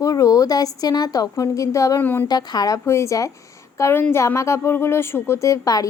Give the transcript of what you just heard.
রোদ আসছে না, তখন কিন্তু আবার মনটা খারাপ হয়ে যায়, কারণ জামা কাপড়গুলো শুকোতে পারি।